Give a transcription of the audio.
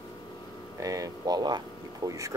And voila, you pull your screw.